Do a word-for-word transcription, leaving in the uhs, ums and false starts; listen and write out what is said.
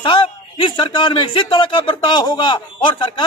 साथ इस सरकार में इसी तरह का बर्ताव होगा और सरकार।